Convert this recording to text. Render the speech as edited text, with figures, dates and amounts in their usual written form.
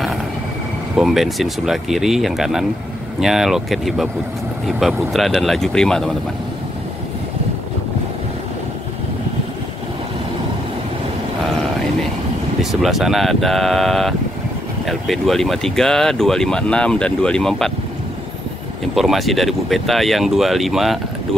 Pom bensin sebelah kiri, yang kanannya loket Hiba Putra dan Laju Prima teman-teman. Nah, ini di sebelah sana ada LP 253, 256, dan 254. Informasi dari Bu Peta yang 25,